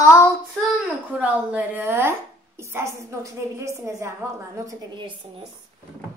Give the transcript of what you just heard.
Altın kuralları. İsterseniz not edebilirsiniz yani, vallahi not edebilirsiniz.